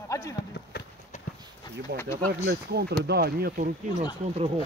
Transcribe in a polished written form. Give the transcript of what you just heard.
Ебать, а так, блядь, с контры, да, нету руки, но с контры гол.